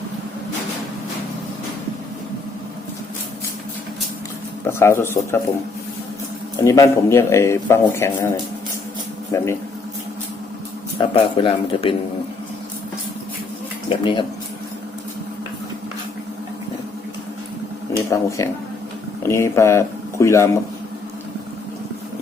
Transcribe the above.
ปลาขาวสดๆครับผม อันนี้บ้านผมเรียกไอ้ปลาหัวแข็งนะเนี่ย แบบนี้ ถ้าปลาคุยรามมันจะเป็น แบบนี้ครับ อันนี้ปลาหัวแข็ง อันนี้ปลาคุยรามครับ